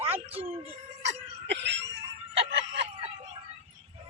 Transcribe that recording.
వచ్చింది.